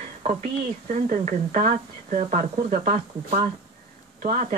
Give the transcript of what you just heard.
Copiii sunt încântați să parcurgă pas cu pas toate.